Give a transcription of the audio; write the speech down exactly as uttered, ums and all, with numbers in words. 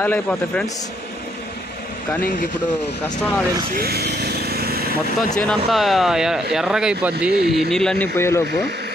అయిపోతాయి ఫ్రెండ్స్. కానీ ఇంక ఇప్పుడు కష్టం నాకు తెలిసి, మొత్తం చేనంతా ఎర్రగా అయిపోద్ది ఈ నీళ్ళన్నీ పోయేలోపు.